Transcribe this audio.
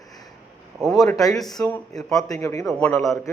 ஒவ்வொரு டைல்ஸும் இது பார்த்தீங்க அப்படின்னா ரொம்ப நல்லாயிருக்கு.